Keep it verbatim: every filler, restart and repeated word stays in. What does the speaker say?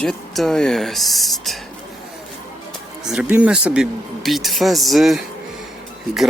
Gdzie to jest? Zrobimy sobie bitwę z.